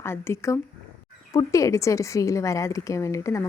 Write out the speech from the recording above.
അധികം പുട്ടിയടിച്ച ഒരു ഫീല് വരാതിരിക്കാൻ വേണ്ടിയിട്ട്.